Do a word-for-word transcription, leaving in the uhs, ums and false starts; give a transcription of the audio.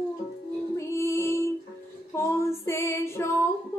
তুমি হসে।